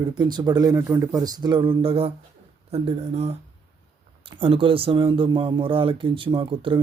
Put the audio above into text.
విడిపించబడలేనటువంటి పరిస్థితిలో ఉండగా తండ్రి నాయనా, అనుకూల సమయంలో మా మొర ఆలకించి మాకు ఉత్తరం.